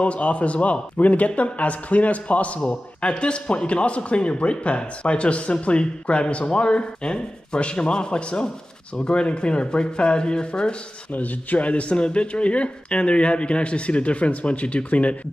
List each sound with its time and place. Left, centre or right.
0.0 s speech: left
2.7 s speech: left
11.1 s speech: left